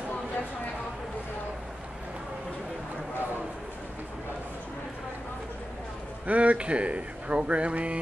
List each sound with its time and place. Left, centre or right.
6.2 s speech: right